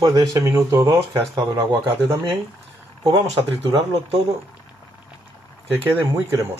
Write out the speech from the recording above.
Después de ese minuto o dos que ha estado el aguacate también, pues vamos a triturarlo todo, que quede muy cremoso.